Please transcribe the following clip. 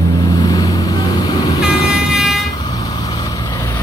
(no speech)